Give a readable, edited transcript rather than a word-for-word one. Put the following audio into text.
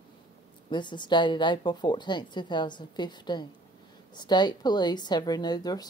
This is dated April 14, 2015. State police have renewed their